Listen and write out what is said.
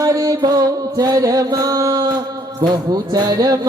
બહુચરમાં, બહુચરમાં.